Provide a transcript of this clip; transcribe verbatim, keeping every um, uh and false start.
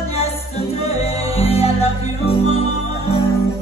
Yesterday, I love you more.